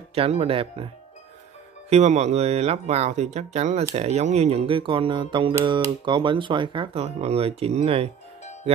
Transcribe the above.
Chắn và đẹp này. Khi mà mọi người lắp vào thì chắc chắn là sẽ giống như những cái con tông đơ có bánh xoay khác thôi. Mọi người chỉnh này.